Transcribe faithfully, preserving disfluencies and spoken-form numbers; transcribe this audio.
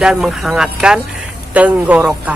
Dan menghangatkan tenggorokan.